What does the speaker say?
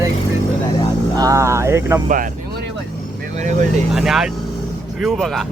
हा, एक number. Memorable day. आणि आज व्ह्यू बघा.